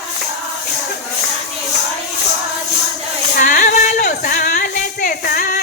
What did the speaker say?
હા, વાલો ચાલે છે.